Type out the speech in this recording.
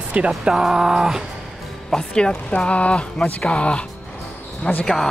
スケだった、バスケだった、マジかマジか。